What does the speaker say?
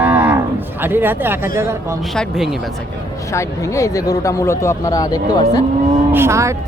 60-এর হাতে 1000 কম। 60 ভেঙে বেচা কেনা, 60 ভেঙে। এই যে গরুটা মূলত আপনারা দেখতে পাচ্ছেন 60।